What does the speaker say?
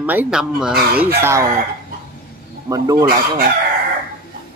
Mấy năm mà nghĩ sao mà mình đua lại các bạn.